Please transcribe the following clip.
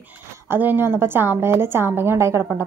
അത് കഴിഞ്ഞ് വന്നപ്പോൾ ചാമ്പയിൽ ചാമ്പങ്ങ ഉണ്ടായി കിടപ്പുണ്ട്.